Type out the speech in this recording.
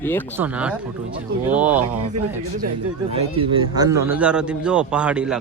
108 ફૂટ ઊંચી. ઓહો ભાઈ, અહીંથી ભાઈ હાનનો નજારો તમે જુઓ, પહાડી ઇલાકો.